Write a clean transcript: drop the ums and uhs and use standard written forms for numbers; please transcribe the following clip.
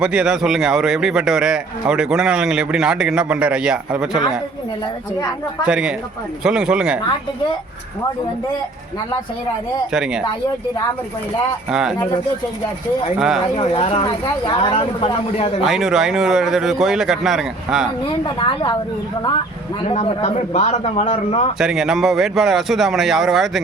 பற்றி ஏதாவது சொல்லுங்கள். அவர் எப்படிப்பட்டவர், அவருடைய குணநலன்கள் எப்படி, நாட்டுக்கு என்ன பண்ணுறாரு ஐயா, அதை பற்றி சொல்லுங்கள். சரிங்க, சொல்லுங்கள் சொல்லுங்கள். நாட்டுக்கு மோடி வந்து நல்லா செய்யறாரு. சரிங்க. இந்த அயோத்தி ராமர் கோயில நல்லபடியா செஞ்சாச்சு. 500 வருஷமாக யாராலும் பண்ண முடியாத 500 வருட கோயிலை கட்டினாருங்க. நீண்ட நாள் அவர் இருக்கணும். நம்ம தமிழ் பாரதம் வளரணும். சரிங்க, நம்ம வேட்பாளர் அசுதாமன் ஐயா, அவரை வாழ்த்துங்க.